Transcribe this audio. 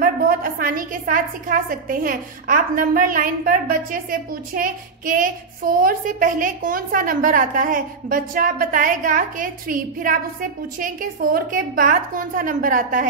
बहुत आसानी के साथ सिखा सकते हैं। आप नंबर लाइन पर बच्चे से पूछें कि 4 से पहले कौन सा नंबर आता है, बच्चा बताएगा कि 3। फिर आप उससे पूछें कि 4 के बाद कौन सा नंबर आता है।